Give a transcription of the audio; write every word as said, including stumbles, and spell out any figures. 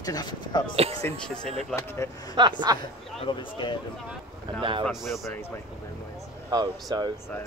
Lifted up about six inches, it looked like it. So I got a bit scared, and, and, now, And now the front wheel bearing's making a bit of noise. Oh, so, So.